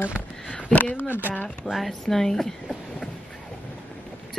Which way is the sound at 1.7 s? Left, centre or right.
Centre.